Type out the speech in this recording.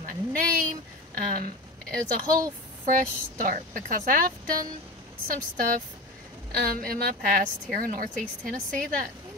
My name. It's a whole fresh start because I've done some stuff in my past here in Northeast Tennessee that, you